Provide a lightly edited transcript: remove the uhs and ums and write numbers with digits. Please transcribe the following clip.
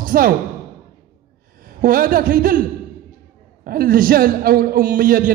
تقصاو، وهذا كيدل على الجهل أو الأمية ديال.